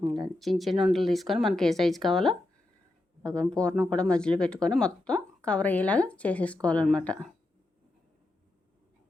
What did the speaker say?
చిన్న చిన్న ఉండలు తీసుకొని మనకి ఏ సైజు కావాలో పూర్ణం కూడా మధ్యలో పెట్టుకొని మొత్తం కవర్ అయ్యేలాగా చేసేసుకోవాలన్నమాట.